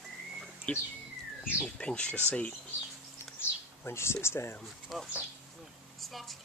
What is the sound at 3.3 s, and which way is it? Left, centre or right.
Bird, left.